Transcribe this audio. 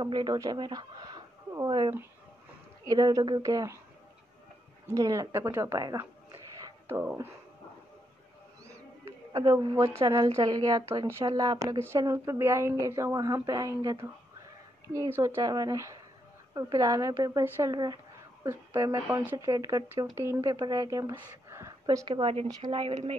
Complete हो जाए मेरा। और इधर तो क्योंकि मुझे नहीं लगता कुछ हो पाएगा, तो अगर वो चैनल चल गया तो इंशाल्लाह आप लोग इस चैनल पे भी आएंगे, जो वहाँ पे आएंगे तो यही सोचा है मैंने। और फिलहाल मेरे पेपर चल रहा है, उस पर मैं कॉन्सेंट्रेट करती हूँ। 3 पेपर रह गए बस, फिर उसके बाद इंशाल्लाह I will make.